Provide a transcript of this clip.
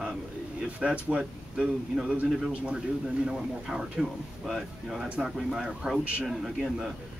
If that's what those individuals want to do, then you know what, more power to them. But that's not going to be my approach. And again, the